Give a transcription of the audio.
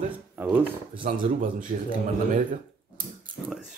א וואס? פון צאנזער רב אז משיח וועט קומען אין אמעריקע? כ'ווייס נישט.